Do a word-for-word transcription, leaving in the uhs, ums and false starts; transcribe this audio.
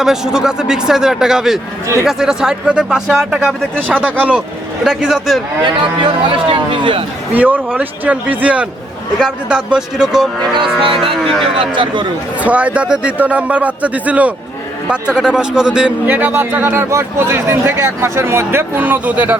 দামের সুযোগ আছে, বিগ সাইজের একটা গাভি। ঠিক আছে, এটা সাইড করে দেন। পাশে আর একটা গাভি দেখতে সাদা কালো, এটা কি জাতের? এটা pure Holstein Friesian. Pure Holstein Friesian. এই গাভিটির দাঁত বয়স কিরকম? এটা ছয় দাঁত, দ্বিতীয় বাচ্চার গরু। ছয় দাঁতে দ্বিতীয় নাম্বার বাচ্চা দিছিল। বাচ্চা কাটা বয়স কতদিন? এটা বাচ্চা কাটার বয়স পঁচিশ দিন থেকে এক মাসের মধ্যে, পূর্ণ দুধ এটার।